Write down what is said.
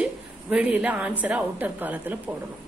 வெளியில ஆன்சரை அவுட்டர் காலத்துல போடணும்.